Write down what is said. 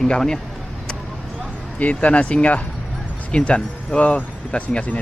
Singgah mana ya? Kita nak singgah Sekinchan. Oh, kita singgah sini